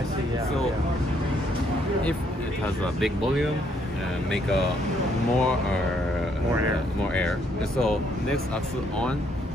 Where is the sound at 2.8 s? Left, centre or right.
Centre.